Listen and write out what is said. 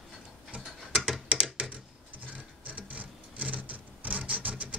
(no speech)